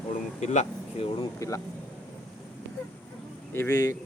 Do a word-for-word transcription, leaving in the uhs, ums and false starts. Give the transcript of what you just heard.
ఉడుము పిల్ల, ఇది ఉడుము పిల్ల. ఇవి.